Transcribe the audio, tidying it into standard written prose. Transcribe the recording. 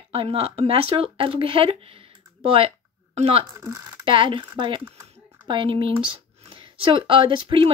I'm not a master at Lookahead, but I'm not bad by any means. So that's pretty much.